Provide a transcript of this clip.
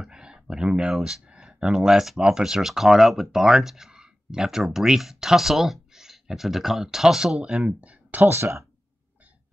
But who knows? Nonetheless, officers caught up with Barnes after a brief tussle, after the tussle in Tulsa.